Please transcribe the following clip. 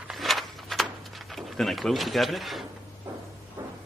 Then I close the cabinet.